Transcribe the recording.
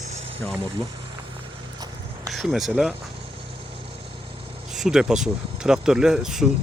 Yağmurlu. Şu mesela su deposu. Traktörle su.